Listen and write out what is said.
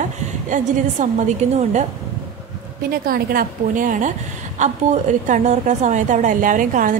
അഞ്ജലി ഇത് സമ്മതിക്കുന്നുമുണ്ട്. പിന്നെ കാണിക്കണ അപ്പൂനെയാണ്. അപ്പു കണ്ണു തുറക്കുന്ന സമയത്ത് അവിടെ എല്ലാവരെയും കാണുന്നുണ്ട്.